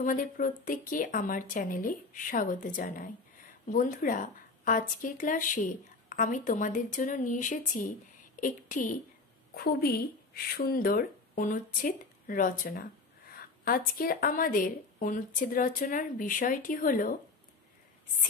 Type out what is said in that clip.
তোমাদের প্রত্যেককে আমার চ্যানেলে স্বাগত জানাই। বন্ধুরা, আজকের ক্লাসে আমি তোমাদের জন্য নিয়ে এসেছি একটি খুবই সুন্দর অনুচ্ছেদ রচনা। আজকের আমাদের অনুচ্ছেদ রচনার বিষয়টি হল।